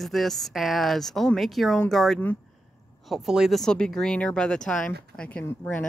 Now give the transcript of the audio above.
This as, oh, make your own garden. Hopefully this will be greener by the time I can rent it.